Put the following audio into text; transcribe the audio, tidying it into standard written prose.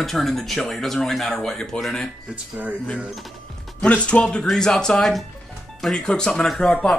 Turn into chili. It doesn't really matter what you put in it. It's very good. When it's 12 degrees outside and you cook something in a crock pot,